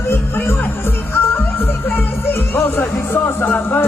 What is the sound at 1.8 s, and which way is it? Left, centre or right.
Music, left.